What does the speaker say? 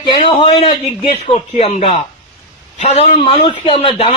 কেন হয় না জিজ্ঞেস করছি আমরা, সাধারণ মানুষকে আমরা জানা।